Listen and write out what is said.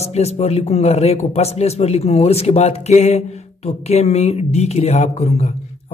Place पर लिखूंगा, रे को फर्स्ट प्लेस पर लिखूंगा और इसके बाद के है तो के में डी के लिए हाफ करूंगा।